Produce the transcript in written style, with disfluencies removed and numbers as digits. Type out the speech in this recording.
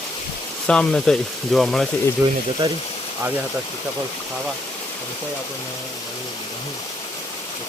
સામે થઈ જોવા મળે છે, એ જોઈને જતા રહી. આવ્યા હતા સીતાફળ ખાવા, પણ કંઈ આપણને મળ્યું નહીં. તો.